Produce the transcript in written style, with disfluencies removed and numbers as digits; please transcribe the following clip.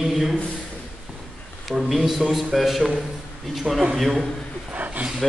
You, for being so special. Each one of you is very.